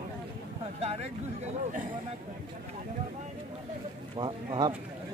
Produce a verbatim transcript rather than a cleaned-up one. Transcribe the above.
वहाँ।